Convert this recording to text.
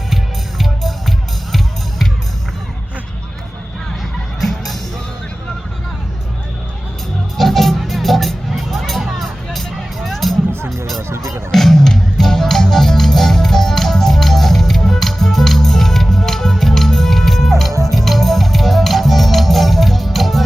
Singer শিল্পী কেন?